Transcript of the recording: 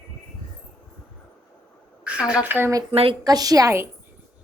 सांगा कमेंटमध्ये कशी आहे.